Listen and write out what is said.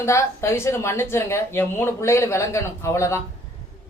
இருந்தா தயவு செய்து மன்னிச்சிருங்க. என் 3 பிள்ளைகளை விளங்கணும், அவ்வளோதான்.